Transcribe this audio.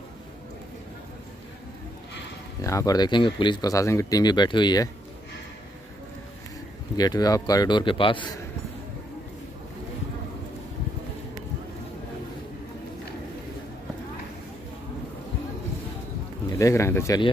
यहाँ पर देखेंगे पुलिस प्रशासन की टीम भी बैठी हुई है gateway of corridor के पास। ये देख रहे हैं। तो चलिए।